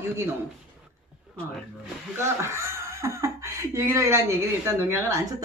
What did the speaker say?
유기농. 그러니까 유기농이라는 얘기는 일단 농약을 안 쳤다.